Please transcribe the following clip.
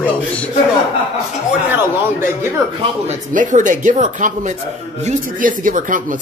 She already had a long day. Give her compliments. Make her day. Give her compliments. Use TTS to give her compliments.